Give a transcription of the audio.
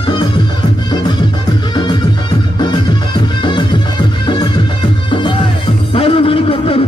11 മണിക്കൊപ്പം.